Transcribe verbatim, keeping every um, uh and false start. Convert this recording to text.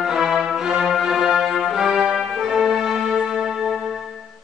(no speech)